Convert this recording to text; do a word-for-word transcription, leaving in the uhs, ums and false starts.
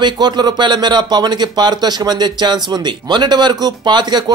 కోట్ల రూపాయల మేర పవన్ కి పారితోషికం అందే ఛాన్స్ ఉంది. మొన్నటి వరకు పాతిక.